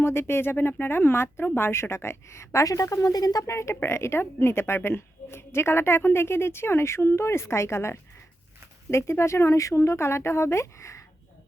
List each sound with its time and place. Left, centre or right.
0.0 s a woman's voice: left
3.4 s a woman's voice: left